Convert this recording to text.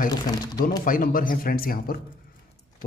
हाइरोफेंट, दोनों 5 नंबर हैं फ्रेंड्स यहाँ पर। तो।